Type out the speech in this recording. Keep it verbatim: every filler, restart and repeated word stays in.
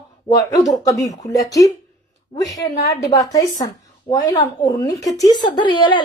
Waa cudur qabiilku, laakiin wixiinaa dhibaataysan waa inaan ur ninka tiisa daryeelaa.